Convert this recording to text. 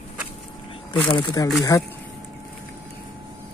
Itu kalau kita lihat.